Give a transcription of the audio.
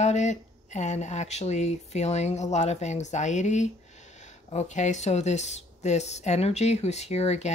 it and actually feeling a lot of anxiety. Okay, so this energy who's here again.